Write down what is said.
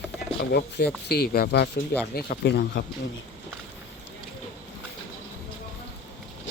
ระบบ safety แบบว่าสุดยอดเลยครับพี่น้องครับนี่